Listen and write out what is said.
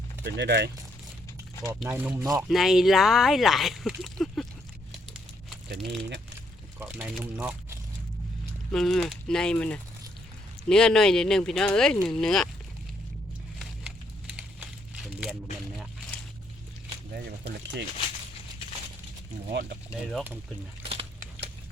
เป็นได้ได กรอบในนุ่มนอก ในหลายหลาย แต่นี่นะ กรอบในนุ่มนอก มันน่ะในมันน่ะเนื้อหน่อยเดี๋ยวนึงพี่น้องเอ้ยเนื้อ เป็นเรียนบ่แม่นเนื้อ ได้จะมาคนละเค้กหมูฮอดดอก ได้ล็อกคำกินนะ